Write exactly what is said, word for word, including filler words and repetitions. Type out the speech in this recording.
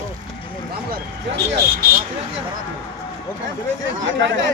రామ్ గారు.